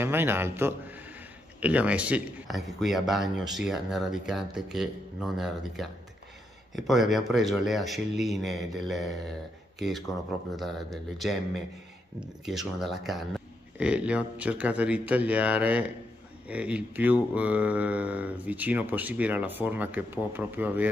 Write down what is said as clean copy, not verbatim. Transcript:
Gemma in alto e li ho messi anche qui a bagno sia nel radicante che non nel radicante. E poi abbiamo preso le ascelline che escono proprio delle gemme che escono dalla canna e le ho cercate di tagliare il più vicino possibile alla forma che può proprio avere.